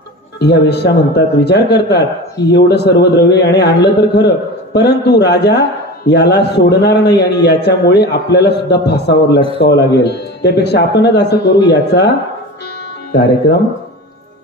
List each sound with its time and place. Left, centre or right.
0.4 s a man's voice: left